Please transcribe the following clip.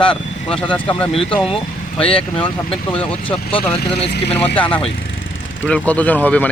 Sir, ওনার সাথে আজকে আমরা মিলিত হবো, হয়ে একটা মেমোরেন্ডাম সাবমিট করবো, অতি সত্বর তাদেরকে যেন স্কিমের মধ্যে আনা হয়। টোটাল কতজন হবে মানে?